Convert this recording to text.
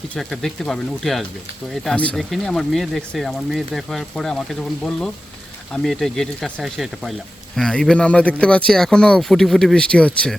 কিছু একটা দেখতে পাবেন, উঠে আসবে। তো এটা আমি দেখিনি, আমার মেয়ে দেখছে। আমার মেয়ে দেখার পরে আমাকে যখন বলল, আমি এটা গেটের কাছে এসে এটা পাইলাম। হ্যাঁ, ইভেন আমরা দেখতে পাচ্ছি এখনও ফুটি ফুটি বৃষ্টি হচ্ছে।